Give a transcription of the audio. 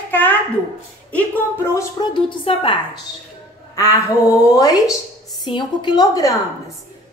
Mercado e comprou os produtos abaixo. Arroz, 5 quilogramas.